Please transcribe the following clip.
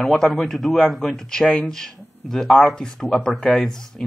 And what I'm going to do, I'm going to change the artist to uppercase in